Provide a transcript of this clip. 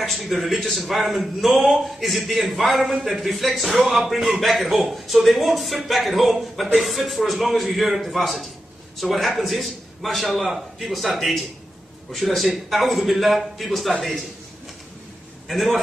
Actually the religious environment, nor is it the environment that reflects your upbringing back at home. So they won't fit back at home, but they fit for as long as you're here at the varsity. So what happens is, mashallah, people start dating. Or should I say, a'udhu billah, people start dating. And then what